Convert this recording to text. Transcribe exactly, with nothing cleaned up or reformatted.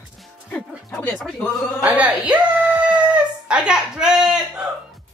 I got, yes! I got dread.